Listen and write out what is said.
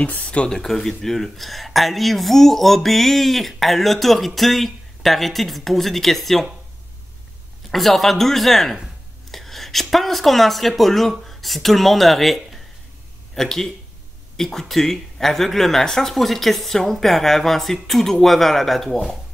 Cette histoire de COVID-là, là. Allez-vous obéir à l'autorité pis arrêter de vous poser des questions? Ça va faire 2 ans, là. Je pense qu'on n'en serait pas là si tout le monde aurait, ok, écouté aveuglement, sans se poser de questions, puis aurait avancé tout droit vers l'abattoir.